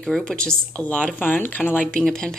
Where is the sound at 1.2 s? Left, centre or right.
Left.